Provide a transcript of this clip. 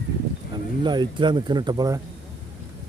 നല്ല ഹൈറ്റിലാണ് നിൽക്കുന്ന കേട്ടപ്പോളെ.